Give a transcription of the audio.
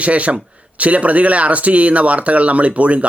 ശേഷം ചില പ്രതികളെ അറസ്റ്റ് ചെയ്യുന്ന വാർത്തകൾ നമ്മളിപ്പോഴും.